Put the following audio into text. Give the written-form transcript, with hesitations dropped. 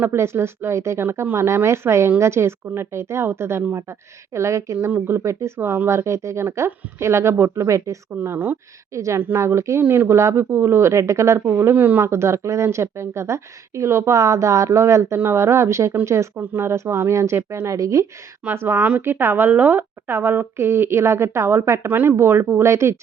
ప్లేసెస్లో అయితే కనుక మనమే స్వయంగా చేసుకున్నట్టయితే అవుతుంది అనమాట. ఇలాగ కింద ముగ్గులు పెట్టి స్వామివారికి అయితే కనుక ఇలాగ బొట్లు పెట్టేసుకున్నాను. ఈ జంట నాగులకి నేను గులాబీ పువ్వులు, రెడ్ కలర్ పువ్వులు మేము మాకు దొరకలేదని చెప్పాం కదా. ఈ లోపు ఆ దారిలో వెళ్తున్నవారు అభిషేకం చేసుకుంటున్నారా స్వామి అని చెప్పి అని అడిగి మా స్వామికి టవల్కి ఇలాగ టవల్ పెట్టమని బోల్డ్ పువ్వులు అయితే ఇచ్చాను.